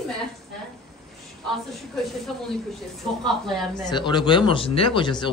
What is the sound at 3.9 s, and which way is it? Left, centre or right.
Speech, centre.